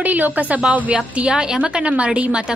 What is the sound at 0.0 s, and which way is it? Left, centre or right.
Speech, right.